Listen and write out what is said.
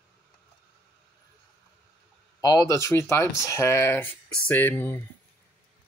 All the three types have same.